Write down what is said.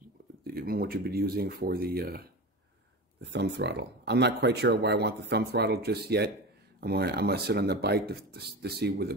What you've been using for the thumb throttle. I'm not quite sure why I want the thumb throttle just yet. I'm gonna sit on the bike to see where the